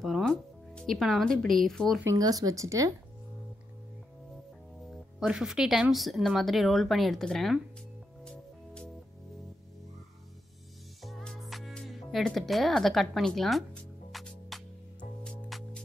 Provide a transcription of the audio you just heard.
போகிறோம். இப்போ நான் வந்து இப்படி 4 ஃபிங்கர்ஸ் வச்சுட்டு ஒரு 50 டைம்ஸ் இந்த மாதிரி ரோல் பண்ணி எடுத்துக்கிறேன். எடுத்துட்டு அதை கட் பண்ணிக்கலாம்.